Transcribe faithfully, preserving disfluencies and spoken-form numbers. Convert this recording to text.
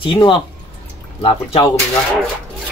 Chín đúng không? Là con trâu của mình thôi.